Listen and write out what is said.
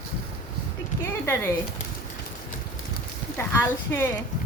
কে এটা রে? এটা আলসে।